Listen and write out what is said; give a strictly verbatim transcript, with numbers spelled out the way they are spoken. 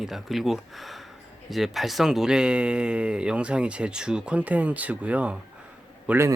그리고 이제 발성 노래 영상이 제 주 콘텐츠고요. 원래는.